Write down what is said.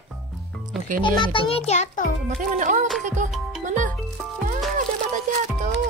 Oke, ini yang matanya jatuh. Matanya mana? Oh, mata jatuh. Mana? Wah, ada mata jatuh.